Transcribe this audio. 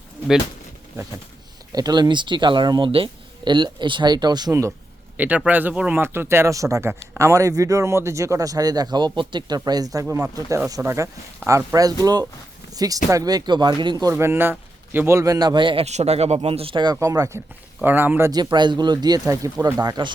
Bell দেখেন, এটা হলো মিষ্টি কালারের মধ্যে। এই শাড়িটাও সুন্দর। এটার প্রাইস পড়বে মাত্র 1300 টাকা। আমার এই ভিডিওর মধ্যে যে কটা শাড়ি দেখাবো প্রত্যেকটার প্রাইস থাকবে মাত্র 1300 টাকা। আর প্রাইসগুলো ফিক্স থাকবে, কেউ বার্গেনিং করবেন না, কেউ বলবেন না ভাইয়া 100 টাকা বা 50 টাকা কম রাখেন, কারণ আমরা যে প্রাইসগুলো দিয়ে থাকি পুরো ঢাকা।